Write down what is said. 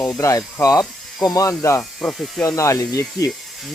Drive Hub, команда професіоналів, які